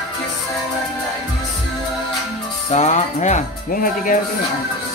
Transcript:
Đó, thấy à? Muốn hai cái nhỏ.